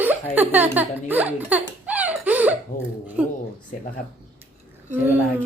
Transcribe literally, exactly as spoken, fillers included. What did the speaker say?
ใครดูอยู่ตอนนี้ก็คือโอ้โห เสร็จแล้วครับ ใช้เวลา